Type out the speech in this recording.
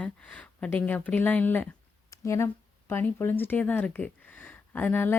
But இங்கே அப்படிலாம் இல்லை. ஏன்னா பனி பொழிஞ்சிட்டே தான் இருக்குது. அதனால்.